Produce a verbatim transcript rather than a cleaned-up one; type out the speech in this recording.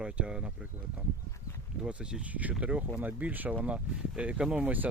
А, наприклад, там двадцять чотири, вона більша, вона економиться.